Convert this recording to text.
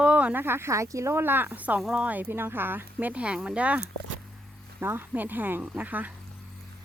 นะคะ ขายกิโลละ200พี่น้องคะเม็ดแห้งมันเด้อ เนาะเม็ดแห้งนะคะ